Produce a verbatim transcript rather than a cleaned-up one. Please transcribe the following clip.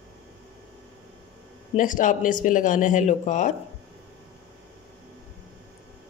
Next आपने इस पर लगाना है लोकाट।